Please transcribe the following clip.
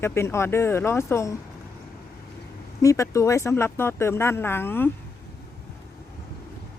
ก็เป็นออเดอร์รอส่ง มีประตูไว้สำหรับต่อเติมด้านหลัง